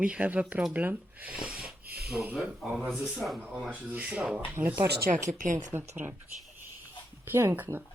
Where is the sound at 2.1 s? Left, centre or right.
Centre.